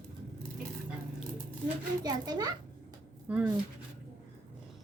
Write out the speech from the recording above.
নতুন চাল, তাই না? হুম।